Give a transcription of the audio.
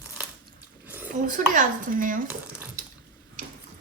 오, 소리가 아주 좋네요.